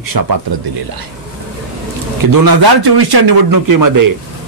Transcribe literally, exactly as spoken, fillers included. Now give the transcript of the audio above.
परीक्षापात्र दिलेलं आहे की दोन हजार चोवीसच्या निवडणुकीमध्ये.